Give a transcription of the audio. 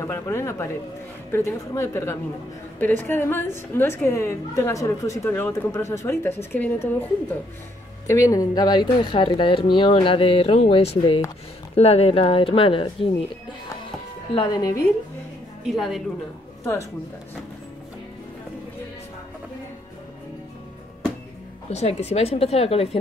Para poner en la pared, pero tiene forma de pergamino. Pero es que además, no es que tengas el expositor y luego te compras las varitas, es que viene todo junto. Te vienen la varita de Harry, la de Hermione, la de Ron Weasley, la de la hermana Ginny, la de Neville y la de Luna, todas juntas. O sea que si vais a empezar a coleccionar